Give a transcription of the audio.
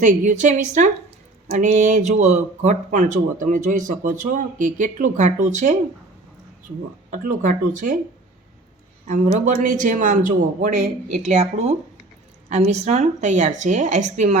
થઈ ગયું છે મિશ્રણ. અને જુઓ, ઘટ પણ જુઓ, તમે જોઈ શકો છો કે કેટલું ઘાટું છે. જુઓ, આટલું ઘાટું છે, આમ રબરની જેમ આમ જુઓ પડે એટલે આપણું આ મિશ્રણ તૈયાર છે આઈસ્ક્રીમ.